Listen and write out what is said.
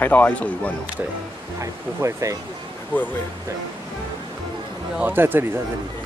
开到 ISO 10000哦。对，还不会飞，不会飞。对。哦，在这里，在这里。